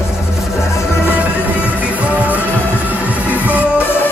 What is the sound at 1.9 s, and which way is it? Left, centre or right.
Music, right.